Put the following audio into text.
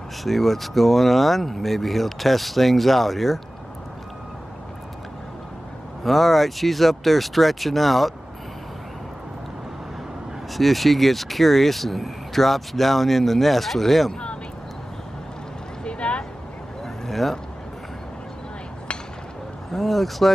See what's going on. Maybe he'll test things out here. All right, she's up there stretching out. See if she gets curious and drops down in the nest with him. Tommy. See that? Yeah. Nice. Well, looks like.